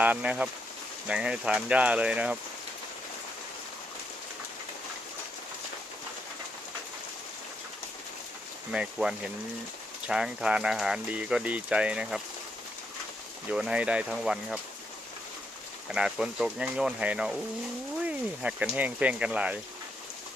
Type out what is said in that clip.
านนะครับ ยังให้ทานหญ้าเลยนะครับ แม่ควรเห็นช้างทานอาหารดีก็ดีใจนะครับ โยนให้ได้ทั้งวันครับ ขนาดฝนตกยังโยนให้เนาะอุ้ยหักกันแห้งเพ่งกันหลาย